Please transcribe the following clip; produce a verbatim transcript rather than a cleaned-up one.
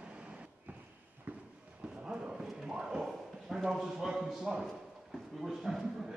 I don't know, I think it might have. Maybe I was just working slow. We were chatting for a bit.